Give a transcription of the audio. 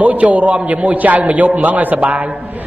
មួយចូលរំជាមួយចៅមួយយប់ហ្មងឲ្យសប្បាយ។